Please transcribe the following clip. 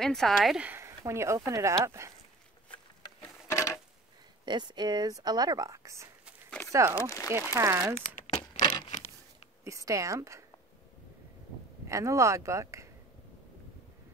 Inside, when you open it up, this is a letterbox. So it has the stamp and the logbook.